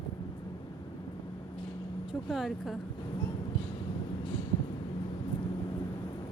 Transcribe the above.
Çok harika.